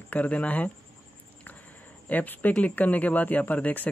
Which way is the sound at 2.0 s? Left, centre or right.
Left.